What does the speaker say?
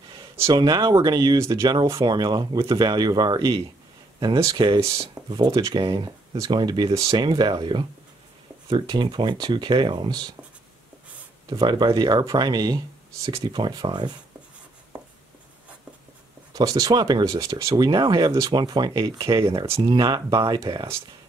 So now we're going to use the general formula with the value of RE. In this case, the voltage gain is going to be the same value, 13.2 k ohms, divided by the R prime E, 60.5, plus the swapping resistor. So we now have this 1.8 K in there. It's not bypassed.